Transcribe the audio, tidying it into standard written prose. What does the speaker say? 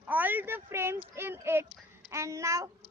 All the frames in it, and now.